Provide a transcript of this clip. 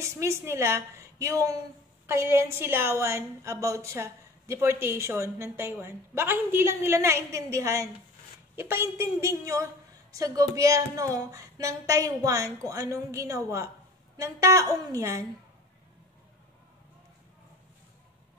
Dismiss nila yung kay Len Silawan about sa deportation ng Taiwan. Baka hindi lang nila naintindihan. Ipaintindi nyo sa gobyerno ng Taiwan kung anong ginawa ng taong yan.